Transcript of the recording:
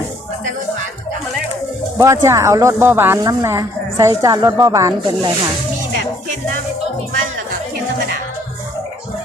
จะรสหวาน บ่จ้าเอารสบ่หวานน้ำแน่ใส่จ้ารสบ่หวานเป็นไรค่ะ มีแบบเข้มน้ำมันแล้วก็เข้มธรรมดา